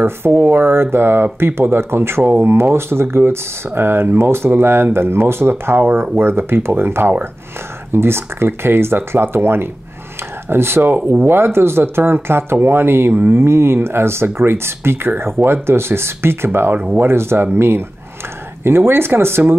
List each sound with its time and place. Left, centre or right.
0.3 s speech: right